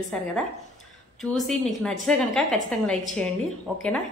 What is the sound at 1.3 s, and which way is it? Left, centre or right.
A woman's voice, centre.